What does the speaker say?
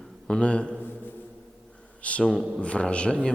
One są wrażeniem.